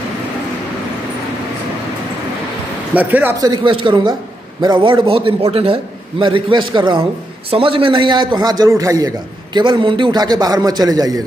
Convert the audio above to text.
मैं फिर आपसे रिक्वेस्ट करूंगा, मेरा वर्ड बहुत इंपॉर्टेंट है, मैं रिक्वेस्ट कर रहा हूं, समझ में नहीं आए तो हाथ जरूर उठाइएगा, केवल मुंडी उठा के बाहर मत चले जाइएगा।